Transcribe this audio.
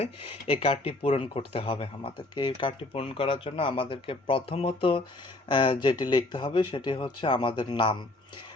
এই কার্ডটি পূরণ করতে হবে আমাদেরকে। এই কার্ডটি পূরণ করার জন্য আমাদেরকে প্রথমত যেটি লিখতে হবে সেটি হচ্ছে আমাদের নাম।